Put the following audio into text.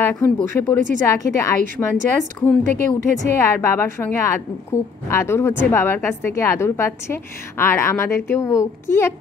এখন বসে পড়েছি চা খেতে। আয়ুষ্মান জাস্ট ঘুম থেকে উঠেছে আর বাবার সঙ্গে খুব আদর হচ্ছে, বাবার কাছ থেকে আদর পাচ্ছে। আর আমাদেরকেও কি একটা।